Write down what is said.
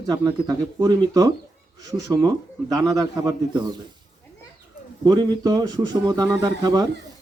যে আপনাকে তাকে পরিমিত সুষম দানাদার খাবার দিতে হবে। পরিমিত সুষম দানাদার খাবার।